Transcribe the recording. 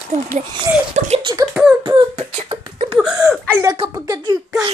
Dobre.